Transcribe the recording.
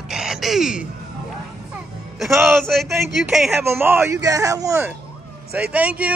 Candy. Oh, say thank you. Can't have them all. You gotta have one. Say thank you.